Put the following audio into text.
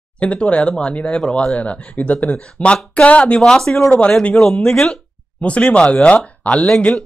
എന്നിട്ട് പറയാം അത് മാന്യനായ പ്രവാചകനാ യുദ്ധത്തിന്. മക്ക നിവാസികളോട് പറയാം, നിങ്ങൾ ഒന്നുകിൽ മുസ്ലിം ആകുക, അല്ലെങ്കിൽ